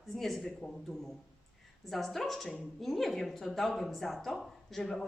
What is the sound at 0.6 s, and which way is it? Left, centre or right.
Speech, left.